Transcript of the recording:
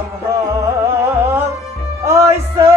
حال آے۔